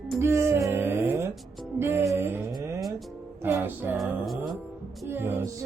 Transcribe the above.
셋, 넷, 다섯, 여섯.